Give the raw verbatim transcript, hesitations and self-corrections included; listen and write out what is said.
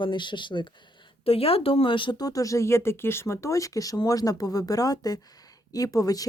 Шашлик. То я думаю, що тут уже є такі шматочки, що можна повибирати і повечеряти.